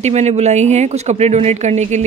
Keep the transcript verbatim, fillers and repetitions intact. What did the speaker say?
मैंने बुलाई है कुछ कपड़े डोनेट करने के लिए।